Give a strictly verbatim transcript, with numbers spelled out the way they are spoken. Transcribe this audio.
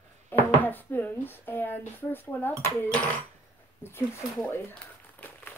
And we have spoons, and the first one up is the Chips Ahoy.